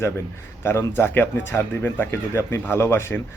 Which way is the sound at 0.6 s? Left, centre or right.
Left.